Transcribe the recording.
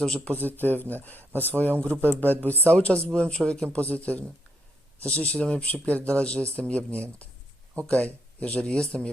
Że pozytywny, ma swoją grupę Bad Boys. Cały czas byłem człowiekiem pozytywnym. Zaczęli się do mnie przypierdalać, że jestem jebnięty. Okej, jeżeli jestem